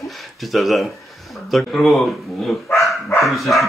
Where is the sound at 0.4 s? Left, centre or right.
Centre.